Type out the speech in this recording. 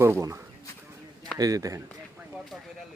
করব না। এই যে দেখেন।